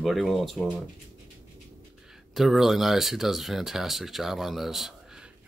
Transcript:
Everybody wants one. They're really nice. He does a fantastic job on those.